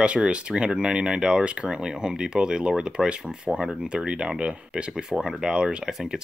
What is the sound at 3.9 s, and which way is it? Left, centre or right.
Speech, right.